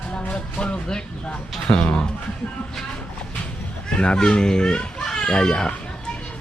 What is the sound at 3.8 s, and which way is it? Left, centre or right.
A child's voice, left.